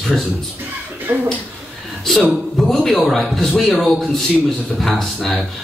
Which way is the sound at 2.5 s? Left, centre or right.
Centre.